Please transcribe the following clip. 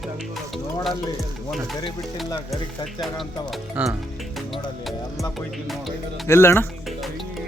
ನೋಡಲ್ಲಿ ಒಂದು ಗರಿ ಬಿಟ್ಟಿಲ್ಲ, ಗರಿ ಟಚ್ ಆಗ ಅಂತವ. ನೋಡಲ್ಲಿ ಎಲ್ಲ ಕೊಯ್ತೀನಿ ನೋಡಿ. ಎಲ್ಲಣ್ಣ?